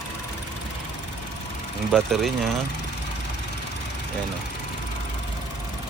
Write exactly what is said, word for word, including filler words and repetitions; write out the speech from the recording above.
Yung battery niya. Ayan o.